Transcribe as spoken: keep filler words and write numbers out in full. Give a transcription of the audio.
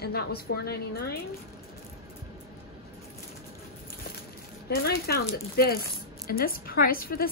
And that was four ninety-nine. Then I found this, and this price for this